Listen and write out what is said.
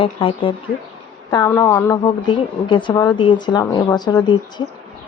খাইতে আর কি। তা আমরা অন্নভোগ দিই, গেছেবারও দিয়েছিলাম, এবছরও দিচ্ছি।